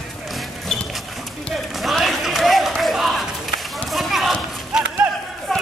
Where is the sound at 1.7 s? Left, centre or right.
Centre.